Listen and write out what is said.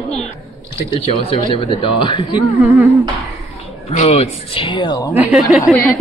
I think they're jealous over there with the dog. Bro, it's tail. Oh my god.